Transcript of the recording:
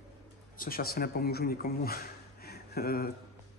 Což asi nepomůžu nikomu.